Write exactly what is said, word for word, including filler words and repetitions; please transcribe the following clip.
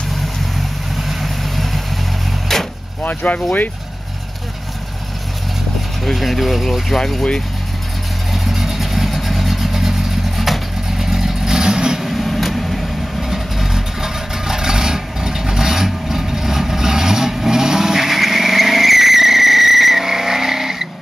Want to drive away? So he's gonna do a little drive away.